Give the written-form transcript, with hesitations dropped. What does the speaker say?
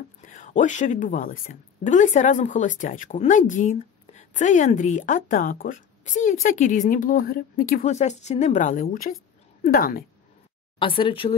Ось що відбувалося. Дивилися разом холостячку Надін, це і Андрій, а також всі всякі різні блогери, які в холостячці не брали участь, дами. А серед чоловіків